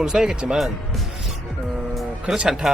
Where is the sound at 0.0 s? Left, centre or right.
Centre.